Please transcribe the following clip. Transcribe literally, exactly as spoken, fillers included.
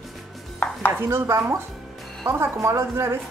Y así nos vamos. Vamos a acomodarlos de una vez.